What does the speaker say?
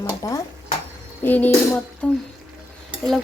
అనమాట. ఈ నీళ్ళు మొత్తం ఇలా.